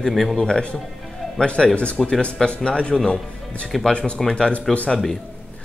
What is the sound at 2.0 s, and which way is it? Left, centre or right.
Speech, centre.